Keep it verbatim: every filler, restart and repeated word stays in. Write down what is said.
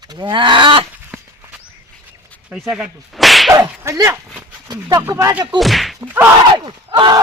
અલ્યા. પૈસા કાઢ તું. અલ્યા, ચક્કુ પડા, ચક્કુ.